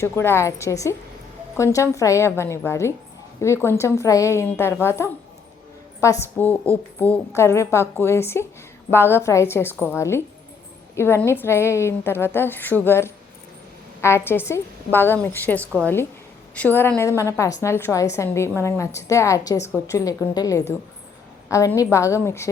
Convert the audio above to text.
కూడా యాడ్ చేసి కొంచెం ఫ్రై అవ్వనివ్వాలి. ఇవి కొంచెం ఫ్రై అయిన తర్వాత పసుపు, ఉప్పు, కరివేపాకు వేసి బాగా ఫ్రై చేసుకోవాలి. ఇవన్నీ ఫ్రై అయిన తర్వాత షుగర్ యాడ్ చేసి బాగా మిక్స్ చేసుకోవాలి. షుగర్ అనేది మన పర్సనల్ చాయిస్ అండి, మనకు నచ్చితే యాడ్ చేసుకోవచ్చు, లేకుంటే లేదు. అవన్నీ బాగా మిక్స్.